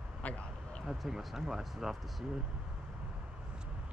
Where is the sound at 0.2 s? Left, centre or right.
Left.